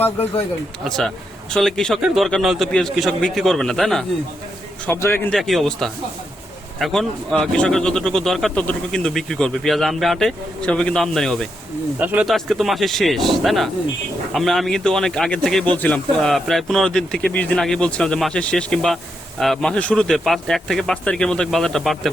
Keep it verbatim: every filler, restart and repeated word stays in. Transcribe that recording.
পাঁচ গাড়ি ছয় গাড়ি। আচ্ছা, আসলে কৃষকের দরকার না হলে তো পেঁয়াজ কৃষক বিক্রি করবে না, তাই না? জি। সব জায়গায় কিন্তু একই অবস্থা। এখন আহ, কৃষকের যতটুকু দরকার ততটুকু কিন্তু বিক্রি করবে, পেঁয়াজ আনবে হাটে, সেভাবে কিন্তু আমদানি হবে। আসলে তো আজকে তো মাসের শেষ, তাই না? আমরা আমি কিন্তু অনেক আগে থেকেই বলছিলাম, আহ, প্রায় পনেরো দিন থেকে বিশ দিন আগে বলছিলাম যে মাসের শেষ কিংবা আহ, মাসের শুরুতে পাঁচ এক থেকে পাঁচ তারিখের মধ্যে বাজারটা বাড়তে।